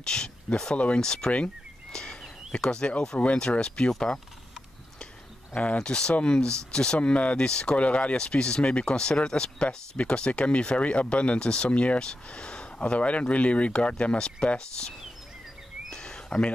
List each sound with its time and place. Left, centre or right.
0.0 s speech: centre
0.7 s speech: left
1.0 s speech: centre
1.9 s a sound: centre
3.2 s speech: left
5.5 s speech: left
15.9 s a sound: centre